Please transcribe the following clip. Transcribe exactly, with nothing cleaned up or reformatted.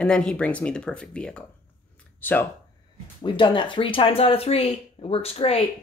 And then he brings me the perfect vehicle. So we've done that three times out of three. It works great.